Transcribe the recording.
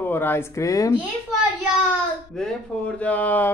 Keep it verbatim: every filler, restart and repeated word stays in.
For ice cream. J for jug. J for jug.